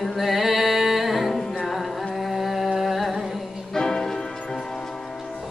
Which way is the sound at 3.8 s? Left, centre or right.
Centre.